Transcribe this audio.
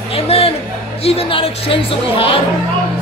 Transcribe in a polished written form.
And then, even that exchange that we had,